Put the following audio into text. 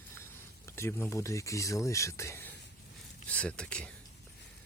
Потрібно буде якийсь залишити. Все-таки.